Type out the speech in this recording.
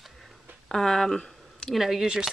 You know, use your